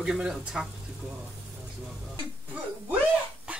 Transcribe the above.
Give him a little tap to go. Where?